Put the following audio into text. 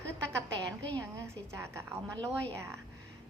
คือตั๊กแตนคือหยังจั่งซี้จ้า ก็เอามาโรย